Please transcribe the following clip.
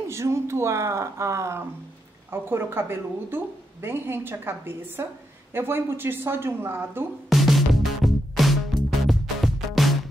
Junto ao couro cabeludo, bem rente à cabeça. Eu vou embutir só de um lado.